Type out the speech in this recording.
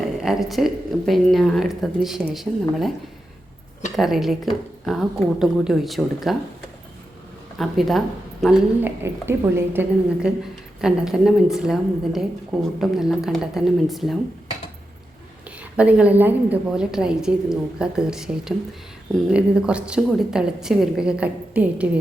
അരച്ച് പിന്നെ എടുത്തതിന് ശേഷം നമ്മളെ ഈ കറിയിലേക്ക് ആ കൂട്ടും കൂടി ഒഴിച്ചു കൊടുക്കുക. അപ്പോൾ ഇതാ നല്ല അടിപൊളിയായിട്ട് തന്നെ നിങ്ങൾക്ക് കണ്ടാൽ തന്നെ മനസ്സിലാവും, ഇതിന്റെ കൂട്ടും എല്ലാം കണ്ടാൽ തന്നെ മനസ്സിലാവും. അപ്പോൾ നിങ്ങളെല്ലാവരും ഇതുപോലെ ട്രൈ ചെയ്ത് നോക്കുക തീർച്ചയായിട്ടും. ഇത് കുറച്ചും കൂടി തിളച്ച് വരുമ്പോഴേക്ക് കട്ടിയായിട്ട് വരും.